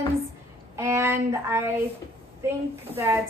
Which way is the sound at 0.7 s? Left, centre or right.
Centre.